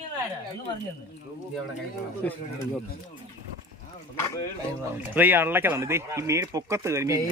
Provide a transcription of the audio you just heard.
ഈ അള്ളക്കതാണ് ഇത്. ഈ മീൻ പൊക്കത്ത് കയറി മീൻ.